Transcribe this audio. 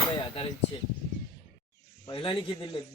આધારિત છે. પહેલાંની ખેતી એટલે.